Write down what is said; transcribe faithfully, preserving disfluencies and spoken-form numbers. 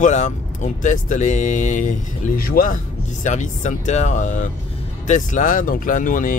Voilà, on teste les, les joies du service center euh, Tesla. Donc là, nous, on est